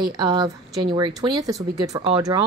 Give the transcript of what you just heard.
Of January 20th. This will be good for all draws.